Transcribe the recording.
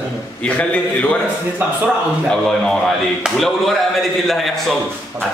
يخلي الورق يطلع بسرعة أو لا. الله ينور عليك. ولو الورقة مالت إيه اللي هيحصل؟